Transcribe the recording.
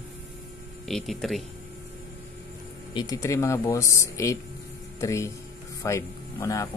83. 83 mga boss, 835 muna.